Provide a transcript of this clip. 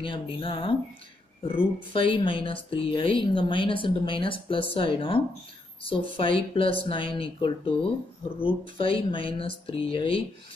அப்படின்னா root 5 minus 3i, இங்கே minus into minus plus ஆகிடும். So 5 plus 9 equal to root 5 minus 3i.